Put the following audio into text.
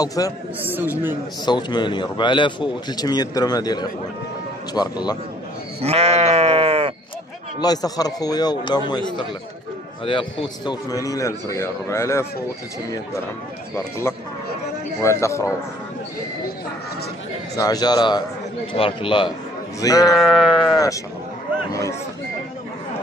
86. 86، 4300 درهم هذه الاخوان تبارك الله. الله يسخر خويا ولا ما يستر لك. هذه الخوت 86,000 ريال، 4300 درهم تبارك الله. وهذا خروف نعجرة تبارك الله زينة ما شاء الله، الله يسر.